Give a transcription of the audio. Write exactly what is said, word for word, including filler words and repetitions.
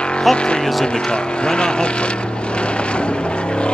Humphrey is in the car. Brenna Humphrey.